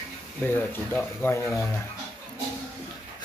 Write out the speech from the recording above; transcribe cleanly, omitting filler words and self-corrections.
Bây giờ chỉ đợi coi như là.